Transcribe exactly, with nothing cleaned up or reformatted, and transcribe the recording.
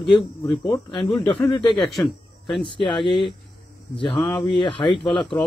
Give report and will definitely take action. Fence के आगे जहां भी ये हाइट वाला क्रॉप।